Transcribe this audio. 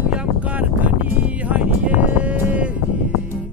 ꯌꯥꯝ ꯀꯥꯔꯛꯀꯅꯤ ꯍꯥꯏꯔꯤꯌꯦ꯫